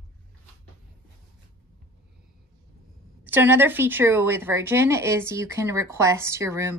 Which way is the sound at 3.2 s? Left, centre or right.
Centre.